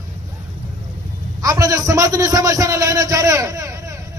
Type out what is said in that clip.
આપણે જે સમાજની સમસ્યાને લઈને જ્યારે